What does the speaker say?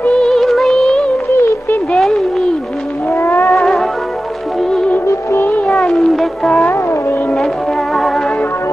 ප්‍රේමයේ දීප දැල්වී ගියා ජීවිතේ අන්ධකාරේ නසා.